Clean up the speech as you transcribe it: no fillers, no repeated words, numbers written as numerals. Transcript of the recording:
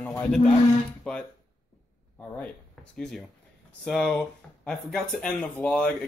Don't know why I did that, but all right, excuse you. So I forgot to end the vlog.